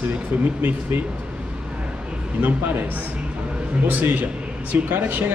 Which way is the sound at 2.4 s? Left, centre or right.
Right.